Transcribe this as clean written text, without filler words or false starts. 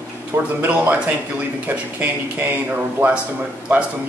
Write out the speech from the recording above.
Towards the middle of my tank, you'll even catch a candy cane or a Blastomussa.